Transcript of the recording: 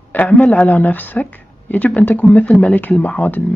اعمل على نفسك، يجب أن تكون مثل ملك المعادن.